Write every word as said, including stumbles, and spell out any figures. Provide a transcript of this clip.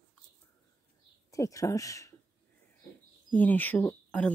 Tekrar yine şu aralık.